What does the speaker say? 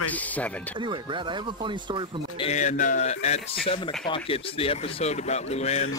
7. Anyway, Brad, I have a funny story from... And at 7 o'clock, it's the episode about Luann.